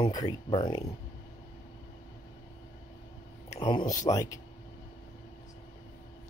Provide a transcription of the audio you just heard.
Concrete burning. Almost like.